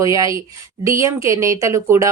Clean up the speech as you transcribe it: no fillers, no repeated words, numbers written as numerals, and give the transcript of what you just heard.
పోయాయి. డీఎంకే నేతలు కూడా.